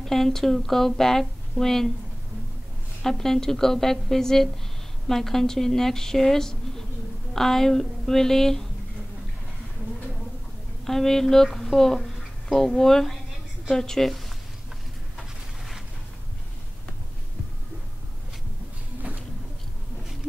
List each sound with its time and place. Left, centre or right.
0.0 s speech: centre
3.0 s a woman's voice: centre
10.9 s speech: centre